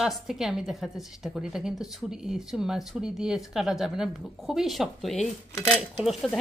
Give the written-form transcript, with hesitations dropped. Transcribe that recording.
কাছ থেকে আমি দেখাতে চেষ্টা করি। এটা কিন্তু ছুরি দিয়ে কাটা যাবে না, খুবই শক্ত। এটা খোলসটা।